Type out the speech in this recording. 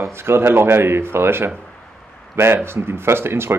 Skrevet et halvt år her i Fredericia. Hvad er sådan din første indtryk?